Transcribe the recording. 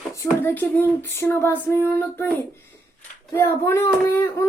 Şuradaki link tuşuna basmayı unutmayın. Ve abone olmayı unutmayın.